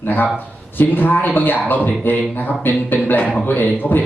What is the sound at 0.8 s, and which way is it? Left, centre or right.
A man's voice, left.